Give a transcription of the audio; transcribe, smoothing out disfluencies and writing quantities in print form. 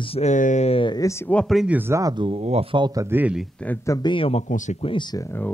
O aprendizado ou a falta dele também é uma consequência?